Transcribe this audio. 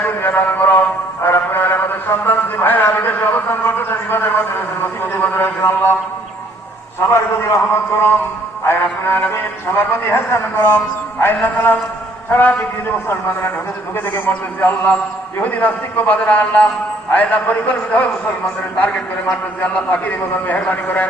দান করো। আর রব্বুল আলামিন, আমাদের সন্তান ভাইরা বিদেশে অবস্থান করতেছে, বিপদের মধ্যে রয়েছে, মুসিবতের মধ্যে রয়েছে, আল্লাহ সবার প্রতি রহমত করো। আয় রব্বুল আলামিন, সবার প্রতি ইহসান করো। আল্লাহ তাআলা, সারা পৃথিবীতে মুসলমানরা ঢুকে ঢুকে থেকে মরতেছে আল্লাহ, ইহুদি নাস্তিকবাদেরা আল্লাহ, আল্লাহ পরিকল্পিতভাবে মুসলমানদের টার্গেট করে মারতেছে আল্লাহ, পাখির মতন মেহেরবানি করেন।